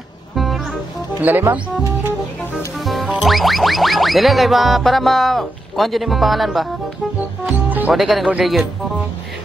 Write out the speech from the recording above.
Dali, ma'am. Dili kay ba para ma kuan jud imong pangalan ba? Pwede ka nag-order yun.